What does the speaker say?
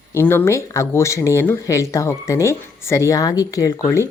ಇನ್ನೊಮ್ಮೆ ಆ ಘೋಷಣೆಯನ್ನು ಹೇಳ್ತಾ ಹೋಗ್ತೇನೆ, ಸರಿಯಾಗಿ ಕೇಳ್ಕೊಳ್ಳಿ.